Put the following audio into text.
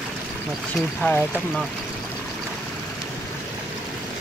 Ma siu phe tăm nô.